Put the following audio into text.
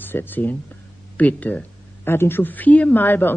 Erzählen? Bitte. Er hat ihn schon viermal bei